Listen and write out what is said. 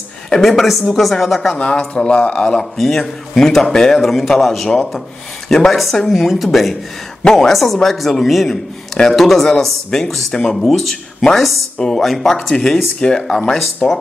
É bem parecido com a Serra da Canastra, lá a Lapinha, muita pedra, muita lajota, e a bike saiu muito bem. Bom, essas bikes de alumínio, todas elas vêm com o sistema Boost, mas a Impact Race, que é a mais top,